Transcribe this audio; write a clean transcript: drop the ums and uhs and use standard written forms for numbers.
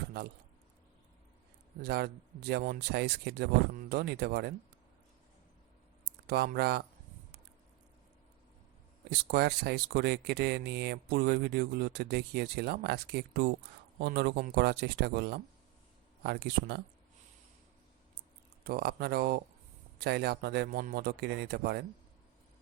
Optional, যার যেমন size খেতে পছন্দ নিতে পারেন। তো আমরা স্কোয়ার সাইজ করে কেটে নিয়ে পূর্বের ভিডিওগুলোতে দেখিয়েছিলাম, আজকে একটু অন্যরকম করার চেষ্টা করলাম, আর কিছু না। তো আপনারাও চাইলে আপনাদের মন মতো কেটে নিতে পারেন।